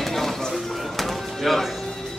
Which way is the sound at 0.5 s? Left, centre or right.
Centre.